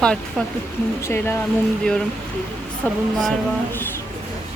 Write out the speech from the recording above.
Farklı farklı mum şeyler var. Mum diyorum. Sabunlar var.